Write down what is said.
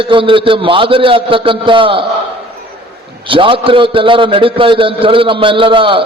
ಒಂದು ರೀತಿ ಮಾದರಿ ಆಗ್ತಕ್ಕಂಥ ಜಾತ್ರೆ ಇವತ್ತೆಲ್ಲರ ನಡೀತಾ ಇದೆ ಅಂತ ಹೇಳಿದ್ರೆ ನಮ್ಮ ಎಲ್ಲರ.